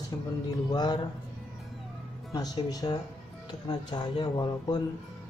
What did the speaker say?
Simpan di luar masih bisa terkena cahaya walaupun.